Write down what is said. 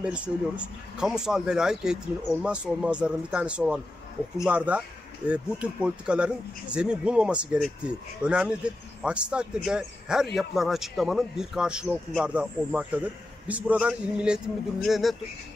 Beri söylüyoruz. Kamusal ve laik eğitimin olmazsa olmazlarının bir tanesi olan okullarda bu tür politikaların zemin bulmaması gerektiği önemlidir. Aksi takdirde her yapılan açıklamanın bir karşılığı okullarda olmaktadır. Biz buradan İl Milli Eğitim Müdürlüğü'ne net